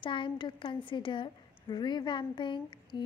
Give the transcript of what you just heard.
Time to consider revamping.